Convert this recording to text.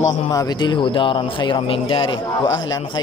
اللهم أبدله دارا خيرا من داره وأهلا خيرا.